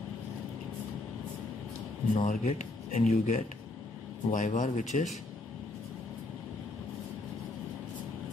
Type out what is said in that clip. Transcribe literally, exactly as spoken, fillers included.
NOR gate, and you get Y bar, which is